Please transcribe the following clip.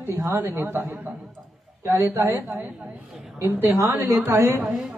इम्तिहान लेता है। क्या लेता है? इम्तिहान लेता है।